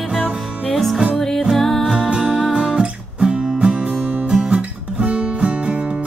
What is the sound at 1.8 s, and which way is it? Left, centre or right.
Music, right.